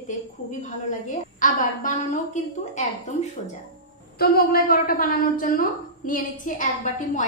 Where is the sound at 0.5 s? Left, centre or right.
Left.